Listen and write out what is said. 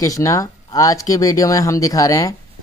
कृष्णा। आज की वीडियो में हम दिखा रहे हैं।